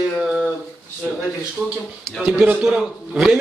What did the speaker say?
Эти штуки. Температура, время.